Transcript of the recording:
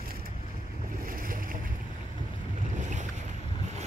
(no speech)